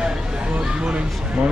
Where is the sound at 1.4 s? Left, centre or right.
Right.